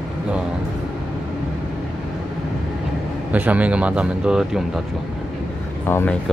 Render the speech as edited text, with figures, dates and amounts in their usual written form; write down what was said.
对吧？那下面一个马掌门都在地我们大转，然后每个。